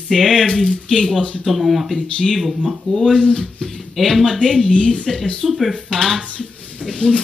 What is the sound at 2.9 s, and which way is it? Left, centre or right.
Speech, centre.